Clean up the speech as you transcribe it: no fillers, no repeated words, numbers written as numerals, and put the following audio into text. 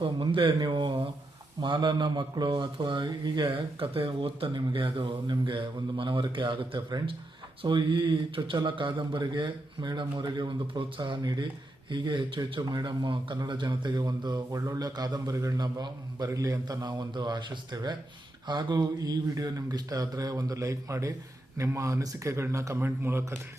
So ಮುಂದೆ ನೀವು ಮಾಲನ ಮಕ್ಕಳು ಅಥವಾ ಹೀಗೆ ಕತೆ ಓದ್ತಾ ನಿಮಗೆ ಅದು ನಿಮಗೆ ಒಂದು ಮನವರಿಕೆ ಆಗುತ್ತೆ ಫ್ರೆಂಡ್ಸ್. ಸೊ ಈ ಚೊಚ್ಚಲ ಕಾದಂಬರಿಗೆ ಮೇಡಮ್ ಅವರಿಗೆ ಒಂದು ಪ್ರೋತ್ಸಾಹ ನೀಡಿ. ಹೀಗೆ ಹೆಚ್ಚು ಹೆಚ್ಚು ಮೇಡಮ್ ಕನ್ನಡ ಜನತೆಗೆ ಒಂದು ಒಳ್ಳೊಳ್ಳೆ ಕಾದಂಬರಿಗಳನ್ನ ಬರೀಲಿ ಅಂತ ನಾವೊಂದು ಆಶಿಸ್ತೇವೆ. ಹಾಗೂ ಈ ವಿಡಿಯೋ ನಿಮ್ಗೆ ಇಷ್ಟ ಆದರೆ ಒಂದು ಲೈಕ್ ಮಾಡಿ, ನಿಮ್ಮ ಅನಿಸಿಕೆಗಳನ್ನ ಕಮೆಂಟ್ ಮೂಲಕ ತಿಳಿಸಿ.